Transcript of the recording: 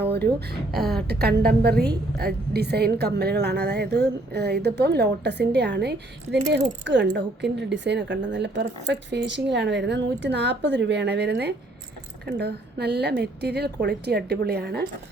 ഒരു contemporary design കമ്മലുകളാണ്. അതായത് ഇതിപ്പം ലോട്ടസിന്റെ ആണ്. ഇതിന്റെ ഹുക്ക് കണ്ടോ, ഹുക്കിന്റെ ഡിസൈനൊക്കെ കണ്ടോ, നല്ല പെർഫെക്റ്റ് ഫിനിഷിങ്ങിലാണ് വരുന്നത്. 140 രൂപയാണ് വരുന്നത്. കണ്ടോ, നല്ല മെറ്റീരിയൽ ക്വാളിറ്റി അടിപൊളിയാണ്.